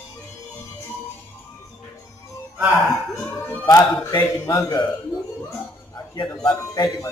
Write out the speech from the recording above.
Bar do Pé de Manga. Aqui é do Bar do Pé de Manga.